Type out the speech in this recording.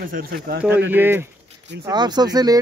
तो ये आप सबसे लेट।